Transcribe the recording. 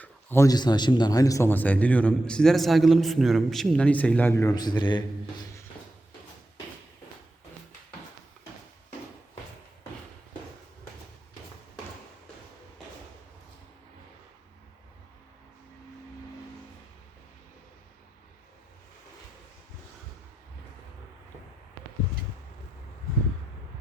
Alıcısına şimdiden hayırlısı olmasını diliyorum. Sizlere saygılarımı sunuyorum. Şimdiden iyi seyirler diliyorum sizlere.